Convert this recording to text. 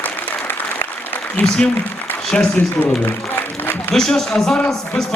И всем счастья и здоровья. Ну що ж, а зараз без.